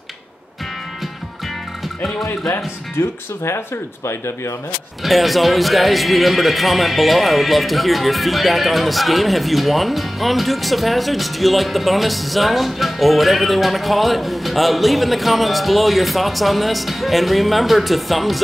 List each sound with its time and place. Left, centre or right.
2.5 s speech: left
5.0 s speech: centre